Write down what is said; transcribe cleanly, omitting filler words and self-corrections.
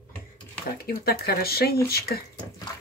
Так, и вот так хорошенечко.